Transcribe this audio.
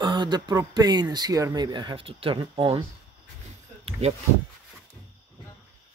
The propane is here. Maybe I have to turn on. Yep.